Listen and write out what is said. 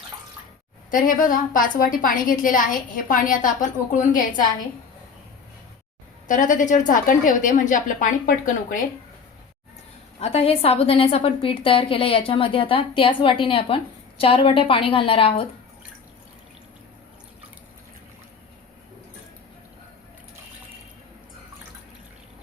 तर हे बघा, 5 वाटी पाणी घेतलेलं आहे. हे पाणी आता आपण उकळून घ्यायचं आहे. तर आता त्याच्यावर झाकण ठेवते, म्हणजे आपलं पाणी पटकन उकळेल. आता हे साबुदाण्याचं आपण पीठ तयार केलं, याच्यामध्ये आता त्याच वाटीने आपण 4 वाट्या पाणी घालणार आहोत.